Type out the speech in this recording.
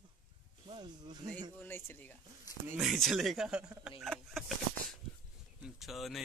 बस। नहीं, वो नहीं चलेगा। नहीं चलेगा। नहीं, नहीं। अच्छा, नहीं।